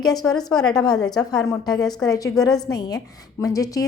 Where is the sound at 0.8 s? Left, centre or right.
Centre.